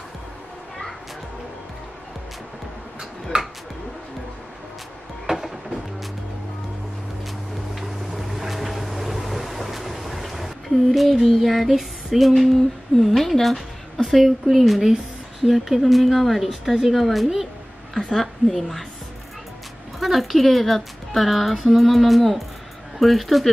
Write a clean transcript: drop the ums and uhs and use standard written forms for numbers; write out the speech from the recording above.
プレリアですよ。もうないんだ。朝用クリームです。日焼け止め代わり、下地代わりに朝塗ります。お肌綺麗だったらそのままもうこれ一つ。